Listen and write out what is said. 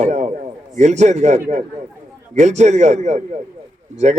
గెలిచేది కాదు, గెలిచేది కాదు. జగన్.